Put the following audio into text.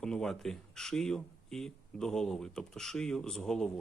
Компонувати шию і до голови, тобто шию з головою.